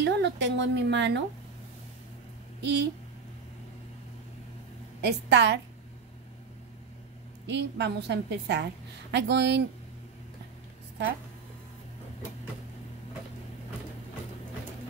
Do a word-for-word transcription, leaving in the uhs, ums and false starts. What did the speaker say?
Lo tengo en mi mano y start, y vamos a empezar. I'm going start.